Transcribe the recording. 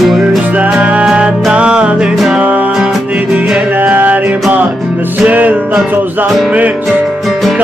Bu yüzden alınan hediyeler bak nasıl da tozlanmış.